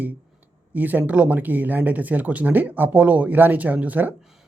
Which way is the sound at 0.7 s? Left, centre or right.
Right.